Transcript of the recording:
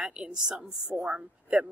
In some form that